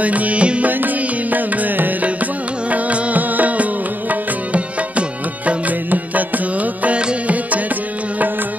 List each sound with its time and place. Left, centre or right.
0.0 s music: right
0.7 s music: right